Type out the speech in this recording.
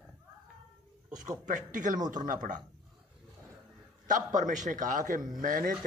उसको प्रैक्टिकल में उतरना पड़ा। तब परमेश्वर ने कहा कि मैंने।